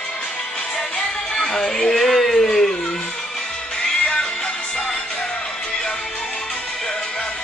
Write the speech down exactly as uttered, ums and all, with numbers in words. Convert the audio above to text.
Ayo.